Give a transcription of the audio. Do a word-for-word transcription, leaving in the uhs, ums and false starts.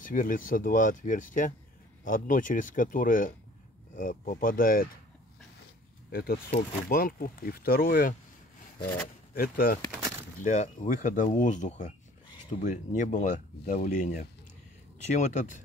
Сверлится два отверстия. Одно, через которое попадает этот сок в банку, и второе, это для выхода воздуха, чтобы не было давления. Чем этот